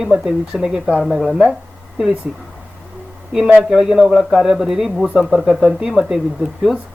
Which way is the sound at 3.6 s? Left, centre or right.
Centre.